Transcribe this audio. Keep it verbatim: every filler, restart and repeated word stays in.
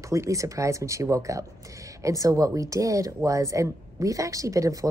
Completely surprised when she woke up. And so what we did was, and we've actually been in Florida.